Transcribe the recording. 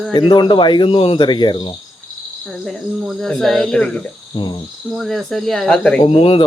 എന്തുകൊണ്ട് വൈകുന്നു എന്ന് തിരക്കിയായിരുന്നു? 3 ദിവസമായാലേ ഉള്ളൂ. 3 ദിവസമല്ലേ ആയുള്ളൂ. ഓ, 3.